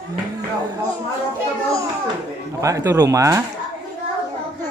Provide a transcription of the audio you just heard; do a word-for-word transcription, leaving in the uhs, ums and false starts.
Apa itu rumah?